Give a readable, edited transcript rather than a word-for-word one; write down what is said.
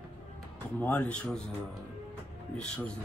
Pour moi, les choses.